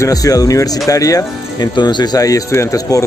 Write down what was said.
Es una ciudad universitaria, entonces hay estudiantes por